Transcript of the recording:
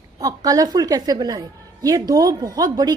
और कलरफुल कैसे बनाएं, ये दो बहुत बड़ी।